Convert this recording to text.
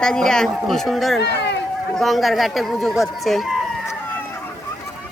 মাতাজিরা কি সুন্দর গঙ্গার ঘাটে পুজো করছে।